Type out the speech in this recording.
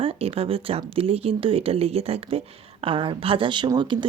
এভাবে চাপ দিলেই কিন্তু এটা লেগে থাকবে, আর ভাজার সময় কিন্তু।